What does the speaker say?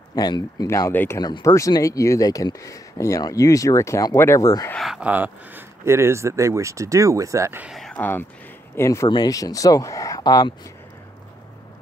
And now they can impersonate you, they can, use your account, whatever it is that they wish to do with that information. So